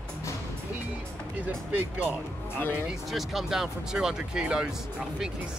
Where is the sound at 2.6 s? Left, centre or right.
Left.